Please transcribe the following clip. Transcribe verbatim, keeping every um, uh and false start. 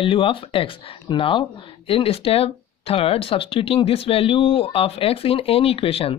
Value of x. Now in step third, substituting this value of x in any equation.